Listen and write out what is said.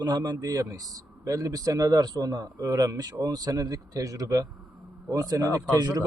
Bunu hemen diyemeyiz. Belli bir seneler sonra öğrenmiş. 10 senelik tecrübe. 10 senelik tecrübe.